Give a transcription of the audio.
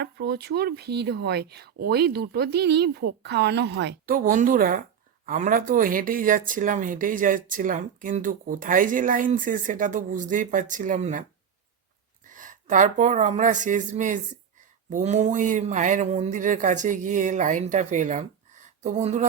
প্রচুর ভিড় হয়। ওই দুটো দিনই ভোগ খাওয়ানো হয়। তো বন্ধুরা, আমরা তো হেঁটেই যাচ্ছিলাম হেঁটেই যাচ্ছিলাম, কিন্তু কোথায় যে লাইন শেষ সেটা তো বুঝতেই পারছিলাম না। তারপর আমরা শেষমেশ ব্রহ্মময়ী মায়ের মন্দিরের কাছে গিয়ে লাইনটা পেলাম। তো বন্ধুরা।